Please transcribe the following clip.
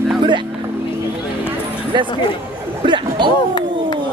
Let's get it. Oh!